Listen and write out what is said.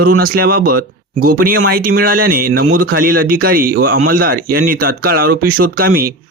धरून असल्याबाबत गोपनीय माहिती मिळाल्याने नमूद खालील अधिकारी व अंमलदार यांनी तात्काळ आरोपी शोधकामी.